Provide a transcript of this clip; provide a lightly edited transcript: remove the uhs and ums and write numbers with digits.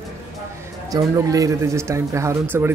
जब हम लोग ले रहे थे जिस टाइम पे हारून से बड़ी।